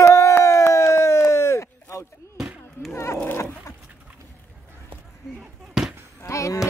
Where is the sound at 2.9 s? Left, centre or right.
Left.